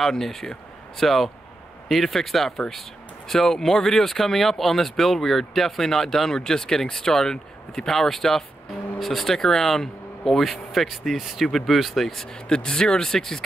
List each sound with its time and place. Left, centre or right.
0.0 s speech: centre
12.4 s speech: centre